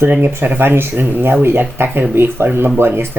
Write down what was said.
Które nieprzerwanie się zmieniały, tak jakby ich forma była niestabilna.